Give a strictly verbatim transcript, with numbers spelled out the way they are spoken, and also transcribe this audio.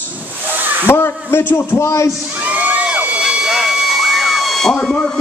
Mark Mitchell twice. All right, Mark.